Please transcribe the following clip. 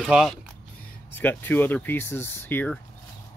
Top. It's got two other pieces here.